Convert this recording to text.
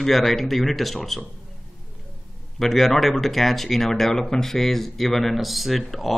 We are writing the unit test also, but we are not able to catch in our development phase, even in a SIT.